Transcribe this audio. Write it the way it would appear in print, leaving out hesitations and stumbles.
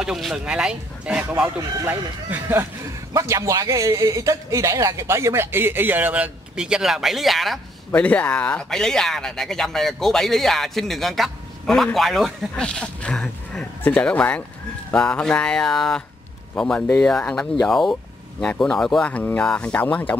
Trung đừng ai lấy, xe của Bảo Trung cũng lấy nữa. Mất dầm hoài cái y tức y để là bởi vì mới y giờ là biệt danh là Bảy Lý À đó. Bảy Lý À hả? Bảy Lý À là cái dầm này là của Bảy Lý À, xin đừng ăn cắp mà bắt hoài luôn. Xin chào các bạn. Và hôm nay bọn mình đi ăn đám giỗ nhà của nội của thằng Trọng á, thằng Trọng.